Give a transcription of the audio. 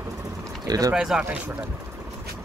এটা প্রাইস 2800 টাকা।